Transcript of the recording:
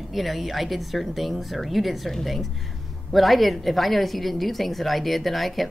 You know, I did certain things or you did certain things. What I did, if I noticed you didn't do things that I did, then I kept